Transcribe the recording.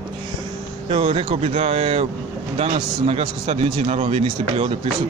Evo, rekao bi da je danas na gradskom stadionu Inđiji, naravno vi niste bili ovde prisutni,